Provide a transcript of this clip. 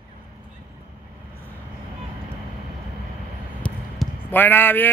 Buena, bien.